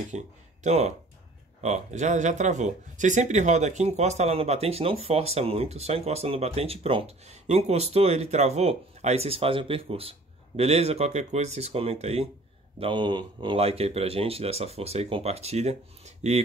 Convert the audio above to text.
Aqui. Então, ó, já travou. Vocês sempre rodam aqui, encosta lá no batente, não força muito, só encosta no batente e pronto. Encostou, ele travou, aí vocês fazem o percurso. Beleza? Qualquer coisa vocês comentam aí, dá um like aí pra gente, dá essa força aí, compartilha. E